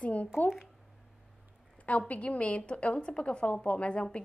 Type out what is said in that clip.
5. É um pigmento, eu não sei porque eu falo pó, mas é um pigmento.